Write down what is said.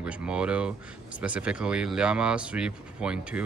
Language model, specifically Llama 3.2.